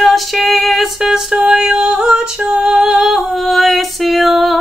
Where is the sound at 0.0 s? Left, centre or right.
Centre.